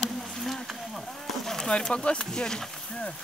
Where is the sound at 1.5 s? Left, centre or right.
Centre.